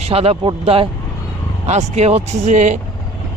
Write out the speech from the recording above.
সাদা পর্দায়। আজকে হচ্ছে যে।